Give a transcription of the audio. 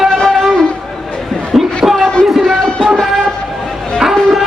বিক্ষোভ মিছিলের পূর্বে আমরা।